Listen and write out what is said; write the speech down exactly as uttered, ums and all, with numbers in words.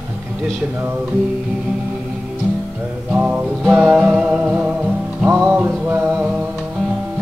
Unconditionally. 'Cause all is well, all is well.